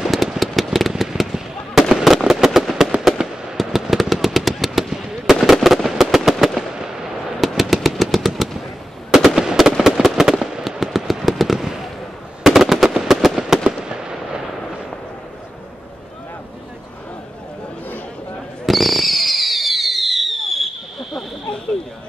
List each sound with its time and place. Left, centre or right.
0.0 s fireworks: centre
3.2 s fireworks: right
3.6 s fireworks: centre
7.3 s machine gun: centre
9.1 s fireworks: centre
12.4 s machine gun: centre
13.7 s fireworks: centre
18.7 s fireworks: centre